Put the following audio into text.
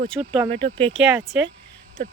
প্রচুর টমেটো পেকে আছে। তো।